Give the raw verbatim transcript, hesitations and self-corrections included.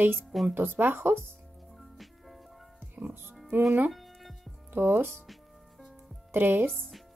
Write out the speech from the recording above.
Seis puntos bajos. Tejemos uno, dos, tres,